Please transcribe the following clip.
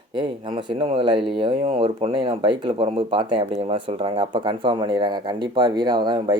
ஏய் நம்ம சின்ன முதலாளியையும் ஒரு பொண்ணையும் நான் பைக்கில் போகும்போது பார்த்தேன் அப்படிங்கிற மாதிரி சொல்கிறாங்க. அப்போ கன்ஃபார்ம் பண்ணிடுறாங்க, கண்டிப்பாக வீராவை தான் பைக்.